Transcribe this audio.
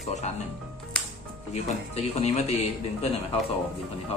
Soul Charge หนึ่ง skill คนนี้เมื่อตีดึงเพื่อนหนึ่งไปเข้า soul ดึงคนนี้เข้า